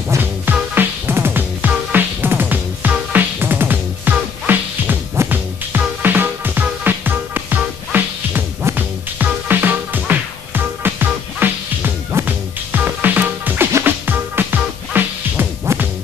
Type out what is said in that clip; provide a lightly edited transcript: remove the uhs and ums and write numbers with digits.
(no speech)